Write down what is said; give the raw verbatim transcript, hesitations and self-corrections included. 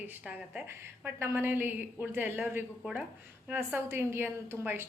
ಇಷ್ಟ ಆಗುತ್ತೆ. ಬಟ್ ನಮ್ಮ ಮನೇಲಿ ಉಳಿದ ಎಲ್ಲರಿಗೂ ಕೂಡ ಸೌತ್ ಇಂಡಿಯನ್ ತುಂಬ ಇಷ್ಟ.